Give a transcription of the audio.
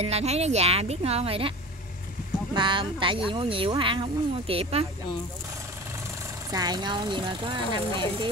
Là thấy nó già biết ngon rồi đó. Mà tại vì mua nhiều quá ăn không kịp á. Ừ. Xài ngon gì mà có 5.000 ký.